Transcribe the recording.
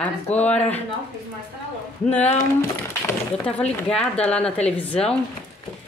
Agora. Não, eu tava ligada lá na televisão.